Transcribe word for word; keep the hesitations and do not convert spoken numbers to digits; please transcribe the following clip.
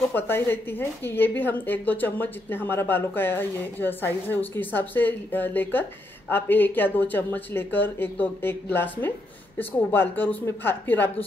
पता ही रहती है कि ये भी हम एक दो चम्मच जितने हमारा बालों का ये जो साइज़ है उसके हिसाब से लेकर आप एक या दो चम्मच लेकर एक दो एक ग्लास में इसको उबाल कर उसमें फिर आप।